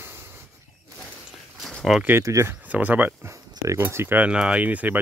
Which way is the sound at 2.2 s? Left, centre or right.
Right.